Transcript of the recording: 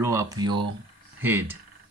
Blow up your head.